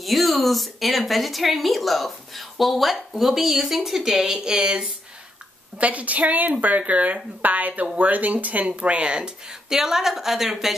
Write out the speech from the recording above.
Use in a vegetarian meatloaf? Well, what we'll be using today is Vegetarian Burger by the Worthington brand. There are a lot of other